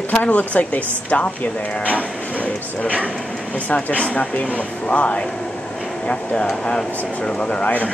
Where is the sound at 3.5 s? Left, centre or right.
Left.